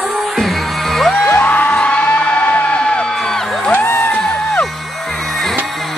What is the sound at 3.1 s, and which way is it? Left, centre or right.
Music, centre.